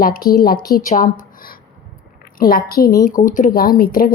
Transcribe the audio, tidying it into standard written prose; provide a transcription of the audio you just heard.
Lucky lucky champ. లక్కీని కూతురుగా మిత్ర.